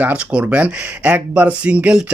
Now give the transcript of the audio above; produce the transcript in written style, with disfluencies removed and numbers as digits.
Charge করবেন, একবার single.